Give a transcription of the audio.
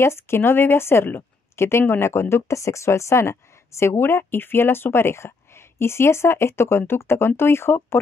Que no debe hacerlo, que tenga una conducta sexual sana, segura y fiel a su pareja. Y si esa es tu conducta con tu hijo, ¿por